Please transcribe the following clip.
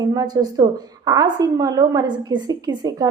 Cinema చూస్తూ ఆ సినిమాలో మరి కిసిక్ కిసిక్.